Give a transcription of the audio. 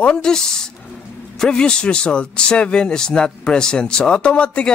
On this previous result, 7 is not present. So automatically,